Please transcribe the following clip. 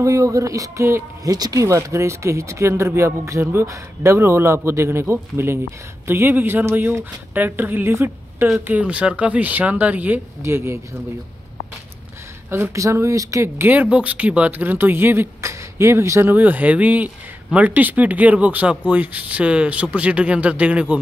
भाइयों अगर इसके हिच की बात करें, इसके हिच के अंदर भी आपको किसान भाइयों डबल होल आपको देखने को मिलेंगे। तो ये भी किसान भाइयों ट्रैक्टर की लिफ्ट के अनुसार काफ़ी शानदार ये दिया गया है किसान भाइयों। अगर किसान भाइयों इसके गियर बॉक्स की बात करें तो ये भी किसान भाइयों heavy multi speed gear box आपको इस सुपर सीडर के अंदर देखने को।